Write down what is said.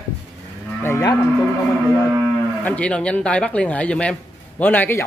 Này giá tầm trung không anh chị ơi. Anh chị nào nhanh tay bắt liên hệ giùm em. Bữa nay cái.